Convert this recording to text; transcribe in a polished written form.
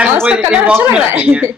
और उसका कलर अच्छा लग रहा है।